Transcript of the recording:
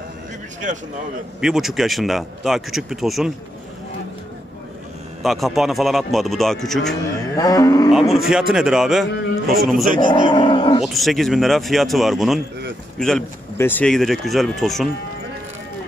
1,5 yaşında abi. 1,5 yaşında. Daha küçük bir tosun. Daha kapağını falan atmadı, bu daha küçük. Abi bunun fiyatı nedir abi? Tosunumuzun? 38 bin lira fiyatı var bunun. Evet. Güzel besiye gidecek güzel bir tosun.